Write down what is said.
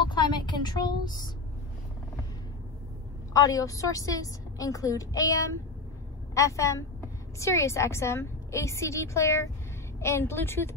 Climate controls. Audio sources include AM, FM, Sirius XM, a CD player, and Bluetooth.